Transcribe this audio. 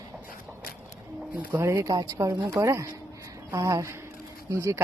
ঘরের কাজকর্ম করা আর নিজে।